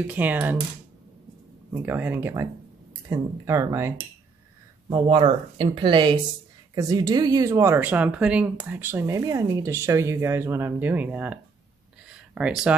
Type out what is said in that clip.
Can, let me go ahead and get my pen or my water in place, because you do use water. So I'm putting, actually, maybe I need to show you guys when I'm doing that. All right, so